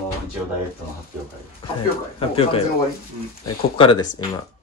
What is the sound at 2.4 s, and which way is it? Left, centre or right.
Speech, left.